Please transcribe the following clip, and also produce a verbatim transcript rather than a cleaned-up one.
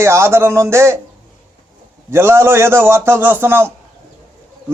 ఆదరణ ఉంది. జిల్లాలో ఏదో వార్తలు చూస్తున్నాం.